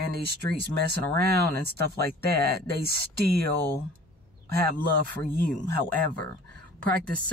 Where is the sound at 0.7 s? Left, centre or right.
Right.